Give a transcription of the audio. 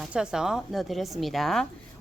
맞춰서 넣어드렸습니다.